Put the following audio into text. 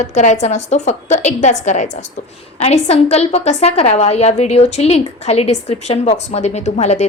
करायचा नसतो, फक्त एकदाच करायचा असतो. आणि संकल्प कसा करावा या व्हिडिओची लिंक खाली डिस्क्रिप्शन बॉक्समध्ये मी तुम्हाला देते.